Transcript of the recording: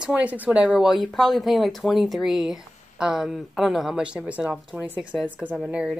26 whatever. Well, you're probably paying like 23. I don't know how much 10% off of 26 is because I'm a nerd.